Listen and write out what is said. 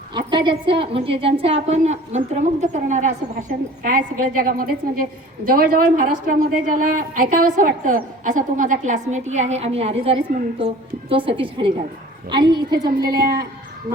आता ज्याचं म्हणजे ज्यांचं आपण मंत्रमुग्ध करणारं असं भाषण काय सगळ्या जगामध्येच म्हणजे जवळजवळ महाराष्ट्रामध्ये ज्याला ऐकावंसं वाटतं असा तो माझा क्लासमेटही आहे. आम्ही आरेजारेच म्हणतो, तो सतीश हाणेगाव. आणि इथे जमलेल्या.